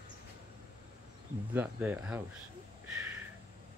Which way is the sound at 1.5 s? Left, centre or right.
Centre.